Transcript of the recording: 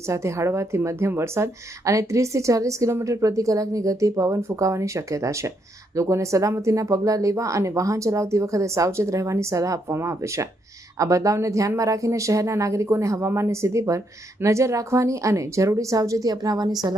સાથે હળવાથી મધ્યમ વરસાદ અને 30થી 40 કિલોમીટર પ્રતિ કલાકની ગતિએ પવન ફૂંકાવાની શક્યતા છે. લોકોને સલામતીના પગલાં લેવા અને વાહન ચલાવતી વખતે સાવચેત રહેવાની સલાહ આપવામાં આવે છે. આ બદલાવને ધ્યાનમાં રાખીને શહેરના નાગરિકોને હવામાનની સ્થિતિ પર નજર રાખવાની અને જરૂરી સાવચેતી અપનાવવાની સલાહ.